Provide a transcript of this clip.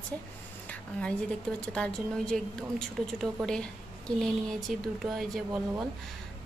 আর এই যে দেখতে পাচ্ছ তার জন্য ওই যে একদম ছোট ছোট করে কিনে নিয়েছি দুটো, এই যে বল বল।